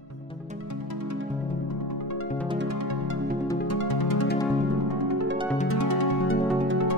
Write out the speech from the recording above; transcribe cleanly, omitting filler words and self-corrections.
(no speech)